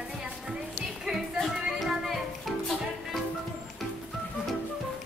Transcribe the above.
やったね。しんくん久しぶりだね。